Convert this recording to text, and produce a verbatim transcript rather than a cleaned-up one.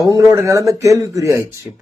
அவங்களோட நிலைமை கேள்விக்குறியாயிடுச்சு. இப்போ.